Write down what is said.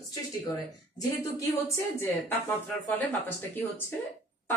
সৃষ্টি করে। যেহেতু কি হচ্ছে যে তাপমাত্রার ফলে বাতাসটা কি হচ্ছে?